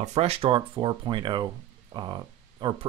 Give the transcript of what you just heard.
FreshStart 4.0, or